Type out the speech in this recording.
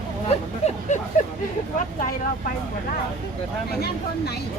วัดใจเราไปหมดได้ แต่ถ้ามัน ไอ้นั่นคนไหน